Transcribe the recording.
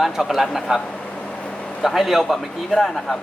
านช็อกโกแลตนะครับ จะให้เรียวกว่าเมื่อกี้ก็ได้นะครับ